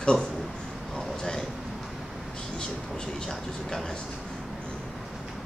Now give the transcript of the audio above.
克服。啊，我再提醒同学一下，就是刚开始。